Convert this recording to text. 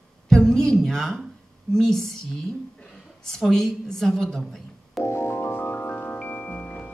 Pełnienia misji swojej zawodowej.